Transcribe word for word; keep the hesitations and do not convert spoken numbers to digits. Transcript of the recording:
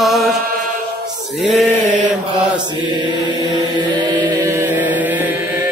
Simchasi.